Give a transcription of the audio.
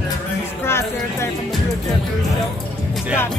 Subscribe to everything from the Real Jeff Reed Show. Subscribe.